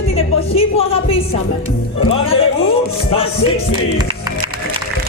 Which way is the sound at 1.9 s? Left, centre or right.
Centre.